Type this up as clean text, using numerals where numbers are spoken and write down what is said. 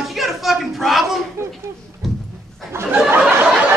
You got a fucking problem?